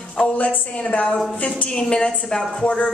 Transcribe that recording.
Oh, let's say in about 15 minutes, about quarter.